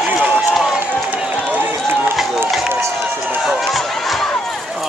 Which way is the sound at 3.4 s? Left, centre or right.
Centre.